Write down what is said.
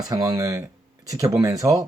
상황을 지켜보면서.